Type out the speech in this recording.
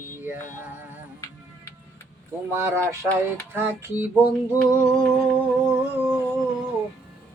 তোমার আশায় থাকি বন্ধু।